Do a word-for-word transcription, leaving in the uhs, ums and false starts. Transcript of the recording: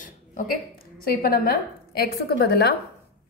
Okay, so இப்போ நம்ம எக்ஸுக்கு பதிலாக.